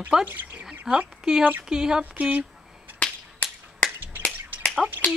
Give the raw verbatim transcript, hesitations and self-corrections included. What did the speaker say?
Poď. Hopky, hopky, hopky. Hopky.